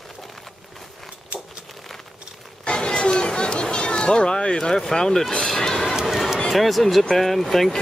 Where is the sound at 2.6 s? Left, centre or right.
Left.